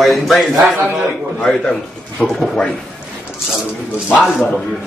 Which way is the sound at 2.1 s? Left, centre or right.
Centre.